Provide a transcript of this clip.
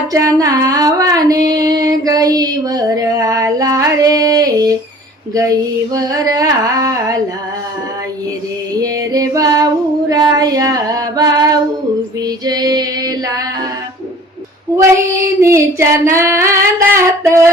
नावाने गईवर आला रे, गईवर आला. ये रे ये रे बाऊराया भाऊ बीजेला. वहिनीच्या नादात.